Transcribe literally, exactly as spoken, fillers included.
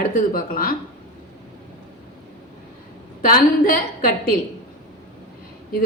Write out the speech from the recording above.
அடுத்தது பார்க்கலாம். தந்த கட்டில். இது.